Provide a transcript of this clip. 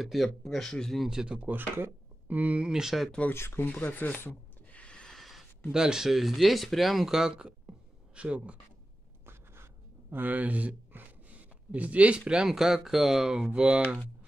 Это я прошу извинить, эта кошка мешает творческому процессу. Дальше здесь прям как шелк. Здесь прям как в